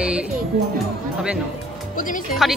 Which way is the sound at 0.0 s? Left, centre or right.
Centre.